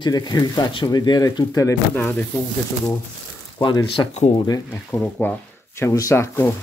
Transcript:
Che vi faccio vedere tutte le banane, comunque sono qua nel saccone, eccolo qua, c'è un sacco.